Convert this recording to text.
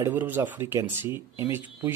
Adverbs of frequency, اَمِچ۔